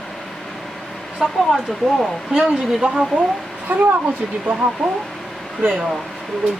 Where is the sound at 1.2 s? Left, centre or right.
Centre.